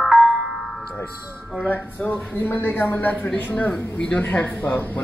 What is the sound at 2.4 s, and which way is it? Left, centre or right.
Speech, left.